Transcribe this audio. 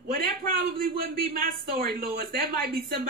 Well, that probably wouldn't be my story, Louis. That might be somebody.